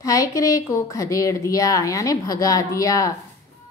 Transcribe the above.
ठाकरे को खदेड़ दिया, यानी भगा दिया।